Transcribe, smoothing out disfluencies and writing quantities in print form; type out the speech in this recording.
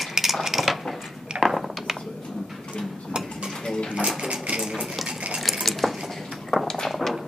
Bis zur Öffnung.